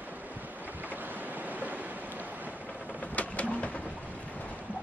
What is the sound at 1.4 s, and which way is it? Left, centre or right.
Waves, right.